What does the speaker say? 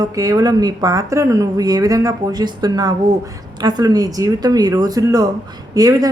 కేవలం నీ పాత్రను నువ్వు ఏ విధంగా పోషిస్తున్నావు? అసలు నీ జీవితం ఈ రోజుల్లో ఏ విధంగా?